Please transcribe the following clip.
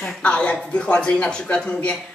A jak wychodzę i na przykład mówię,